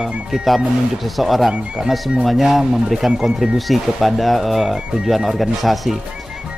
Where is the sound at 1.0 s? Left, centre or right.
Centre.